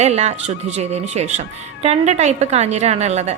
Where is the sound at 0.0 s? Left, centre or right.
Right.